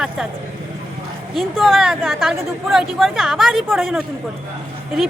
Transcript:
বাচ্চা আছে। কিন্তু আবার কালকে দুপুরে ওইটি করেছে, আবার রিপোর্ট হয়েছে নতুন করে।